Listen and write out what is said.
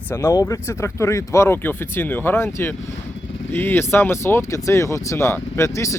На облік ці трактори, 2 роки офіційної гарантії. І саме солодке — це його ціна.